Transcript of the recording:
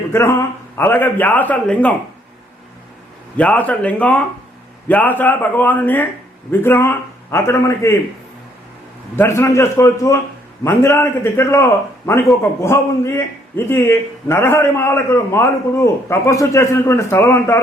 విగ్రహం, అలాగే వ్యాసలింగం, వ్యాస భగవానుని విగ్రహం అక్కడ మనకి దర్శనం చేసుకోవచ్చు. మందిరానికి దగ్గరలో మనకి ఒక గుహ ఉంది. ఇది నరహరి మాలకుడు తపస్సు చేసినటువంటి స్థలం అంటారు.